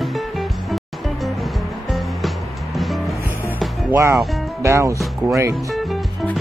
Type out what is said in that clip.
Wow, that was great.